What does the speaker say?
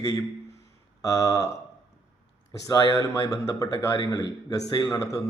ഇസ്രായേലുമായി ബന്ധപ്പെട്ട കാര്യങ്ങളിൽ ഗസയിൽ നടത്തുന്ന.